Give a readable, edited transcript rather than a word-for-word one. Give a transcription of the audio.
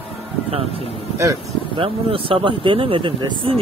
Tantuni. Evet. Ben bunu sabah denemedim de sizin